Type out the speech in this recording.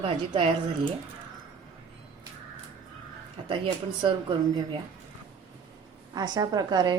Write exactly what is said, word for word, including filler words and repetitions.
भाजी तयार झाली आहे. आता ही आपण सर्व करून घेऊया. अशा प्रकारे.